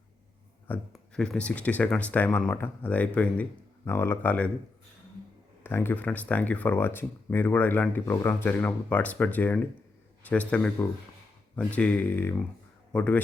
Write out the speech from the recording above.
అది 50-60 seconds time అనమాట. అది అయిపోయింది, నా వల్ల కాలేదు. Thank you friends, thank you for watching. మీరు కూడా ఇలాంటి ప్రోగ్రామ్స్ జరిగినప్పుడు పార్టిసిపేట్ చేయండి. చేస్తే మీకు మంచి మోటివేషన్.